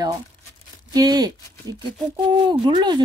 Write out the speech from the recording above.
이게 이렇게 꼭꼭 눌러주.